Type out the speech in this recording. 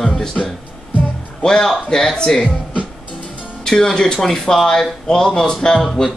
I'm just done. Well, that's it. 225, almost out with.